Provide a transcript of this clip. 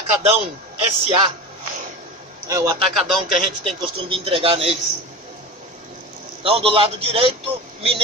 Atacadão SA. É o atacadão que a gente tem costume de entregar neles. Então, do lado direito,